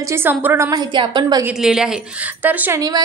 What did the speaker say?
संपूर्ण माहिती आपण बघितलेली आहे. तर शनिवारी.